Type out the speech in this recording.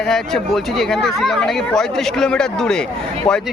দেখা যাচ্ছে বলছি যে এখান থেকে শ্রীলঙ্কা নাকি 35 কিলোমিটার দূরে, 35।